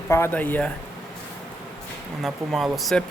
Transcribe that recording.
Падає. Вона помало сипе.